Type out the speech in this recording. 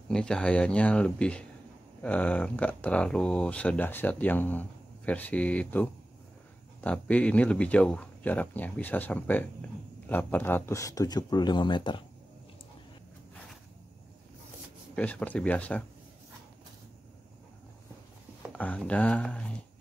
Ini cahayanya lebih nggak terlalu sedahsyat yang versi itu, tapi ini lebih jauh jaraknya, bisa sampai 875 meter. Oke, seperti biasa ada.